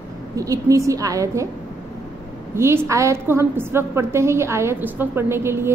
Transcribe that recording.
ये इतनी सी आयत है। ये इस आयत को हम किस वक्त पढ़ते हैं? ये आयत उस वक्त पढ़ने के लिए।